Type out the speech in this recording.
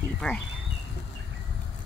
Deeper.